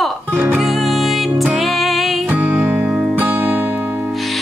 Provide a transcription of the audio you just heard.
Good day.